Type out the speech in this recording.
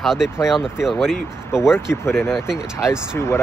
How they play on the field, the work you put in. And I think it ties to what